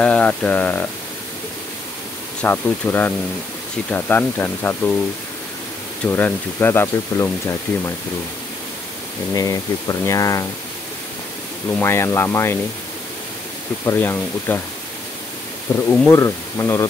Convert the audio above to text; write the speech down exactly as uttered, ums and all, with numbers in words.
Ada satu joran sidatan dan satu joran juga tapi belum jadi Mas Bro. Ini fibernya lumayan lama ini, fiber yang udah berumur menurut.